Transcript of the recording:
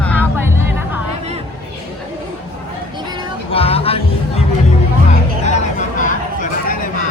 ข้าวไปเรื่อยนะคะ ว้าวอันนี้รีวิวรีวิวค่ะได้อะไรมาคะสวยได้อะไรมา